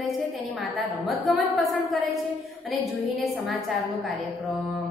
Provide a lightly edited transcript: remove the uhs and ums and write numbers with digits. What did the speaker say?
છે, તેની માતા રમતગમત પસંદ કરે છે અને જુહીને સમાચારનો કાર્યક્રમ.